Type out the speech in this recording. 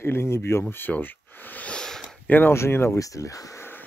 Или не бьем, и все уже. И она уже не на выстреле.